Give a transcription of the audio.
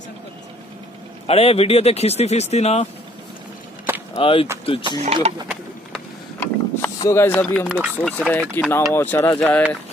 अरे वीडियो ते खिस्ती फिस्ती ना। आई तो सो गाइस अभी हम लोग सोच रहे हैं कि नाव वाव चढ़ा जाए।